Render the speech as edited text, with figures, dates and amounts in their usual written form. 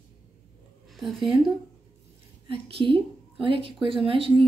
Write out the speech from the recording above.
Tá vendo? Aqui, olha que coisa mais linda.